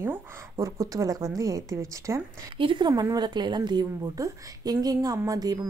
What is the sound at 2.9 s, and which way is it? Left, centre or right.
A woman's voice, right.